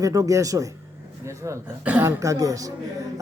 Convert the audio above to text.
পেটো gas হয়? গ্যাসও হালকা। হালকা গ্যাস।